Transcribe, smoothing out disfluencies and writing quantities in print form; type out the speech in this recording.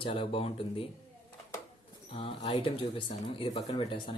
చాలా బాగుంటుంది. ఆ ఐటెం చూపిస్తాను, ఇది పక్కన పెట్టేస్తాను.